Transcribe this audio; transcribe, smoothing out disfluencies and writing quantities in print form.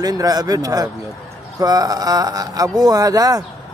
رقبتها. نهار أبيض. فابوها ده.